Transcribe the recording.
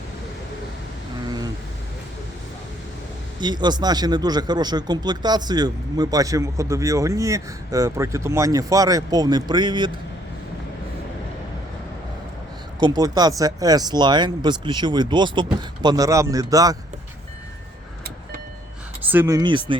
І оснащений дуже хорошою комплектацією. Ми бачимо ходові огні, протитуманні фари, повний привід. Комплектація S-Line, безключовий доступ, панорамний дах, семимісний.